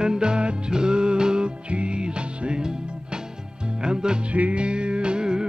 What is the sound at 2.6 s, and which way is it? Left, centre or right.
Music, right.